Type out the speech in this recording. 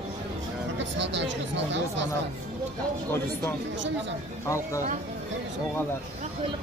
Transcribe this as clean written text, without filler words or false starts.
Mana Tojikiston xalqi, og'alar.